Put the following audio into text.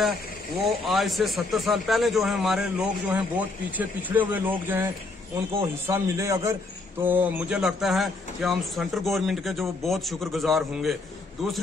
वो आज से 70 साल पहले जो है हमारे लोग जो हैं बहुत पीछे पिछड़े हुए लोग जो हैं उनको हिस्सा मिले अगर, तो मुझे लगता है कि हम सेंट्रल गवर्नमेंट के जो बहुत शुक्रगुजार होंगे। दूसरी।